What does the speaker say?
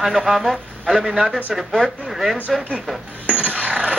Ano kamo? Alamin natin sa report ni Renzo Kiko.